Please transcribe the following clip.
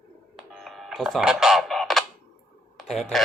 ทดสอบ test test.